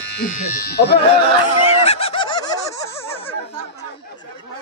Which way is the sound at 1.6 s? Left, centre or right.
Centre.